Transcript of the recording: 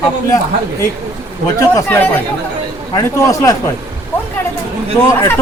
आपल्या एक वचक असला पाहिजे आणि तो असलाच पाहिजे. तो.